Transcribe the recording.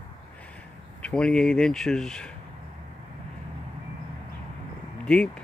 28 inches deep.